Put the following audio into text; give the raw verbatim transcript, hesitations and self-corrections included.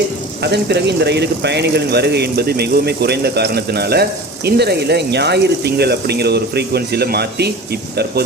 அதன் பிறகு இந்த ரயிலுக்கு பயணிகளின் வருகை என்பது மிகவும் குறைந்த காரணத்தினால இந்த ரயிலை ஞாயிறு திங்கள் அப்படிங்கிற ஒரு ஃப்ரீக்குவன்சியில் மாற்றி இப் தற்போது.